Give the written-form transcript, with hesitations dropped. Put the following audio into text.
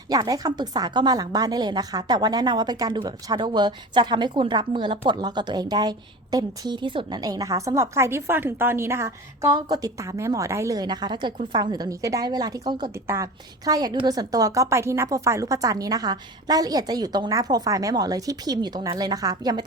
อยากได้คำปรึกษาก็มาหลังบ้านได้เลยนะคะ แต่ว่าแนะนำว่าเป็นการดูแบบ shadow work จะทำให้คุณรับมือและปลดล็อกกับตัวเองได้เต็มที่ที่สุดนั่นเองนะคะสำหรับใครที่ฟังถึงตอนนี้นะคะ ก็กดติดตามแม่หมอได้เลยนะคะ ถ้าเกิดคุณฟังถึงตรงนี้ก็ได้เวลาที่ก็กดติดตาม ใครอยากดูดวงส่วนตัวก็ไปที่หน้าโปรไฟล์รูปพระจันทร์นี้นะคะ รายละเอียดจะอยู่ตรงหน้าโปรไฟล์แม่หมอเลยที่พิมพ์อยู่ตรงนั้นเลยนะคะ ยังไม่